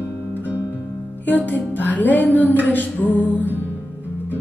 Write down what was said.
Io te parle e nun responn.